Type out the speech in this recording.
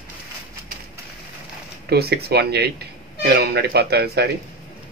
2618. இதை நம்ம முன்னாடி பார்த்த சாரி.